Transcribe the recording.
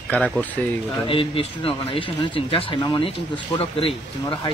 কারা করছে এই ঘটনা? ABVP student organization hwnwi chwng just saimamani, chwng to spot o kwrwi, chwng oro hai.